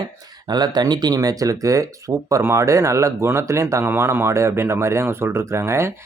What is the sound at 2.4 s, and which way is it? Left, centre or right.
Speech, right.